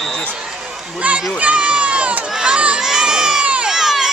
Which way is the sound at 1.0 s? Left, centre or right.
Right.